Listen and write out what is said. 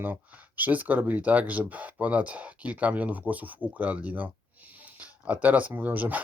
No, wszystko robili tak, żeby ponad kilka milionów głosów ukradli, no. A teraz mówią, że